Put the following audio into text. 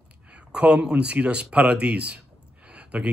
Komm und sieh das Paradies. Da ging